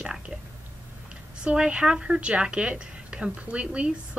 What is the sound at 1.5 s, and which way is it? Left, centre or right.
A woman's voice, centre.